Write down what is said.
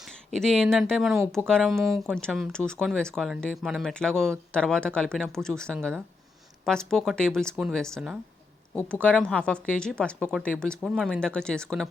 ఇది ఏంటంటే మనం ఉప్పు కారము కొంచెం చూసుకొని వేసుకోవాలండి. మనం ఎట్లాగో తర్వాత కలిపినప్పుడు చూస్తాం కదా. పసుపు 1 టేబుల్ స్పూన్ వేస్తున్నా. ఉప్పు కారం half half KG, పసుపు 1 టేబుల్ స్పూన్. మనం ఇందాక చేసుకున్న.